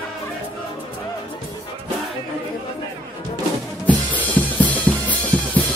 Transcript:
(no speech)